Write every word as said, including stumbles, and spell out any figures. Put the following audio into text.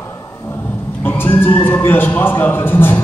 Und tun so, als ob ihr Spaß gehabt hättet.